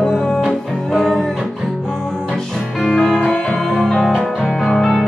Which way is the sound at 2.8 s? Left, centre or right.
Centre.